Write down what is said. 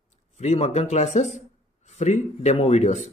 Free మగ్గం classes, free demo videos.